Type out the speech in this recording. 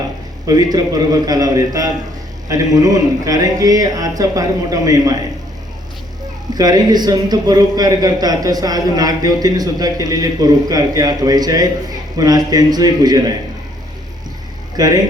पवित्र पर्व कालावर येतात. आणि म्हणून, कारण की आजचा फार मोठा महिमा आहे, कारण की संत परोपकार करतात, तसं आज नागदेवतेने सुद्धा केलेले परोपकार ते आठवायचे आहेत, पण आज त्यांचंही पूजन आहे. कारण.